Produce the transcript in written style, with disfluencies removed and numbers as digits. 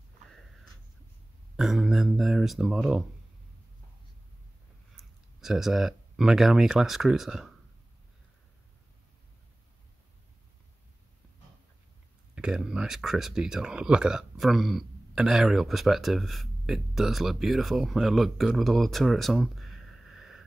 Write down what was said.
And then there is the model. So it's a Mogami class cruiser. Again, nice crisp detail. Look at that. From an aerial perspective, it does look beautiful. It looked good with all the turrets on.